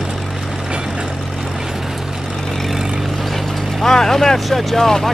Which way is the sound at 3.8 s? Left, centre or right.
Centre.